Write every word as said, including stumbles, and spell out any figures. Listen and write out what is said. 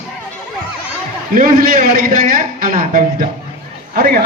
நியூஸ்லயே மடக்கிட்டாங்க. ஆனா தப்பிச்சிட்டான். அடிங்க.